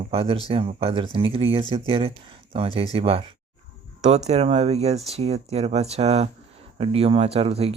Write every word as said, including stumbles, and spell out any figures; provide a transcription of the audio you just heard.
પાદર છે. અમે પાદરથી નીકળી ગયા છીએ અત્યારે, તો અમે જઈશું બહાર. તો અત્યારે અમે આવી ગયા છીએ અત્યારે પાછા વિડીયોમાં ચાલુ થઈ.